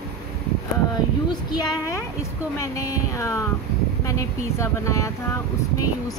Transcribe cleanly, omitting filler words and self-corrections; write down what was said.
Use किया है। इसको मैंने पिज़्ज़ा बनाया था उसमें यूज़।